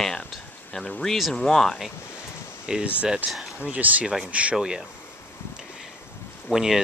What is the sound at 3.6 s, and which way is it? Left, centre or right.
Speech, right.